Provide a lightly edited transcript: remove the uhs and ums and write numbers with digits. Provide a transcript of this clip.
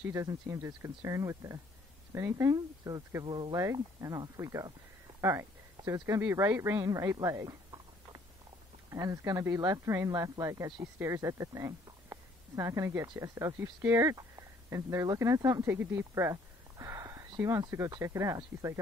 She doesn't seem as concerned with the spinny thing, so let's give a little leg and off we go. All right, so it's going to be right rein, right leg. And it's going to be left rein, left leg as she stares at the thing. It's not going to get you. So if you're scared and they're looking at something, take a deep breath. She wants to go check it out. She's like,